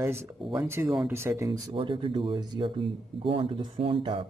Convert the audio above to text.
Guys, once you go onto settings, what you have to do is you have to go onto the phone tab.